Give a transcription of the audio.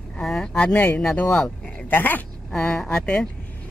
А, одной надувал. Да? А ты?